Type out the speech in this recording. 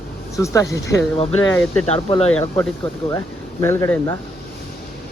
ಸುಸ್ತಾಗೈತೆ. ಒಬ್ಬನೇ ಎತ್ತಿ ಟಾರ್ಪಲ್ ಎಳ್ಕೊಟ್ಟಿದ್ದು ಕೊತ್ಕೋವೆ ಮೇಲ್ಗಡೆಯಿಂದ.